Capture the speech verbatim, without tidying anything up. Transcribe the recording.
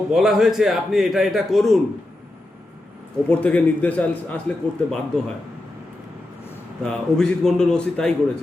বলা হয়েছে আপনি এটা এটা করুন, ওপর থেকে নির্দেশ আসলে করতে বাধ্য হয়। তা অভিজিৎ মণ্ডল ওসি তাই করেছে।